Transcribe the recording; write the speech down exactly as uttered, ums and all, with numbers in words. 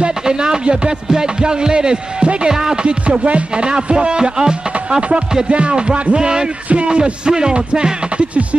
And I'm your best bet, young ladies. Take it, I'll get you wet and I'll fuck you up. I fuck you down, Roxanne. One, two, Get your shit on town. Get your shit.